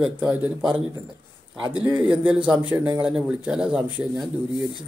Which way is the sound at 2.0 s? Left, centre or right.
Centre.